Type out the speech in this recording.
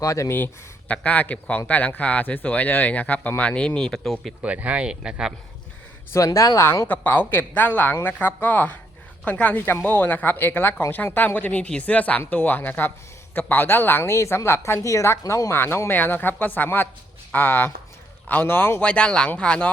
ก็จะมีตะกร้าเก็บของใต้หลังคาสวยๆเลยนะครับ ประมาณนี้มีประตูปิดเปิดให้นะครับ ส่วนด้านหลังกระเป๋าเก็บด้านหลังนะครับ ก็ ค่อนข้างที่จัมโบ้นะครับ เอกลักษณ์ของช่างตั้มก็จะมีผีเสื้อ 3 ตัวนะครับ กระเป๋าด้านหลังนี่สำหรับท่านที่รักน้องหมาน้องแมวนะครับ ก็สามารถ เอาน้องไว้ด้านหลังพาน้อง